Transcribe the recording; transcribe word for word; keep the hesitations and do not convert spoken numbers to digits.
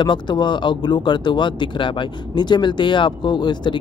चमकता हुआ और ग्लो करता हुआ दिख रहा है भाई। नीचे मिलते हैं आपको इस तरीके।